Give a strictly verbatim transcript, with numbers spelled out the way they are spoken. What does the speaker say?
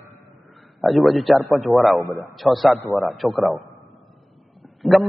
આજુબાજુ ચાર પાંચ વોરાઓ બધા, છ સાત વોરા છોકરાઓ ગમે.